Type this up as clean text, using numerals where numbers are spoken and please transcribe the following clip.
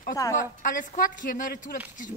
Tak. Ale składki, emeryturę przecież.